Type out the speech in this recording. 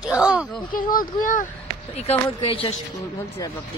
Oh, you can hold, kuya. So, ikaw hold, Kuya Josh. Hold sa.